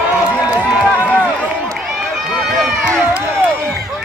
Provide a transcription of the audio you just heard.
Haciendo su transición. Deportista.